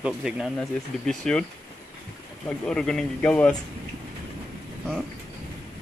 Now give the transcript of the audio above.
Bisag nana siya sa division. Bag-o ra ning gigawas. Huh?